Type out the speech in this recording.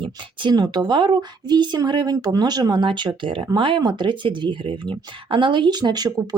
Ціну товару 8 гривень помножимо на 4, маємо 32 гривні. Аналогічно, якщо купуємо